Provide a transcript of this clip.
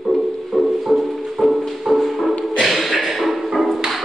(no speech)